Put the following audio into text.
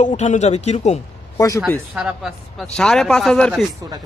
উঠানো যাবে কিরকম? কয়শো পিস? 5,500 পিস।